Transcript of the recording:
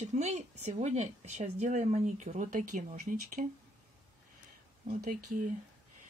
Мы сегодня сейчас делаем маникюр. Вот такие ножнички. Вот такие.